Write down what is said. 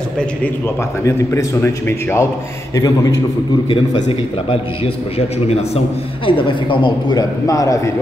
O pé direito do apartamento impressionantemente alto, eventualmente no futuro querendo fazer aquele trabalho de gesso, projeto de iluminação, ainda vai ficar uma altura maravilhosa.